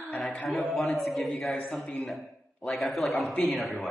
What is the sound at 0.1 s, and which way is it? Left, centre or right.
A man's voice, centre.